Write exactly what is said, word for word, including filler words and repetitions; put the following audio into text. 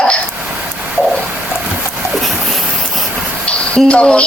To No.